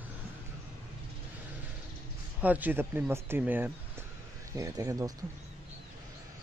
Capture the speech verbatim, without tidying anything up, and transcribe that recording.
हर चीज़ अपनी मस्ती में है। ये देखें दोस्तों।